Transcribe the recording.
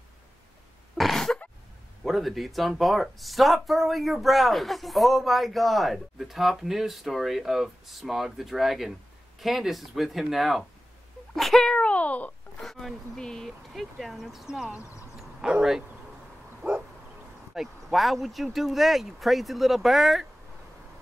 What are the deets on Bart? Stop furrowing your brows! Oh my god! The top news story of Smaug the Dragon. Candace is with him now. Carol! On the takedown of Smaug. All right. Like, why would you do that, you crazy little bird?